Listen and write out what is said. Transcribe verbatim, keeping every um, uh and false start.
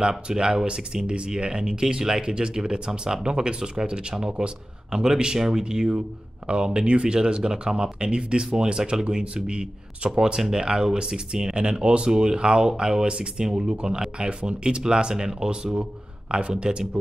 Up to the i O S sixteen this year. And in case you like it, just give it a thumbs up. Don't forget to subscribe to the channel, because I'm gonna be sharing with you um, the new feature that's gonna come up, and if this phone is actually going to be supporting the i O S sixteen, and then also how i O S sixteen will look on iPhone eight Plus and then also iPhone thirteen Pro.